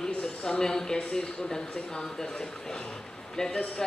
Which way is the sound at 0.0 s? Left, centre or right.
Centre.